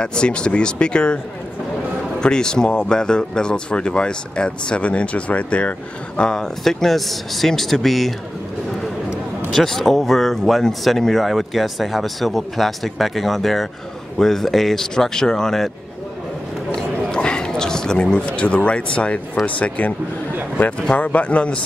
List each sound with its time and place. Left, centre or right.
0.0 s speech: centre
9.5 s speech: centre
17.1 s a sound: centre
18.7 s speech: centre